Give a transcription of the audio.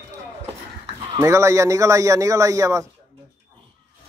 نکل آئی آ، نکل آئی آ، نکل آئی آ بس۔